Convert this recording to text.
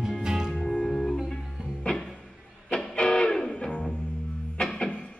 (no speech)